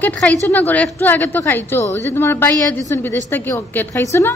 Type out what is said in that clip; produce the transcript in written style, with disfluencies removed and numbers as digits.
Kate খাইছো না করে? একটু আগে তো খাইছো, ওই যে তোমার বাইয়া দিছুন বিদেশ থেকে, কেট খাইছো না?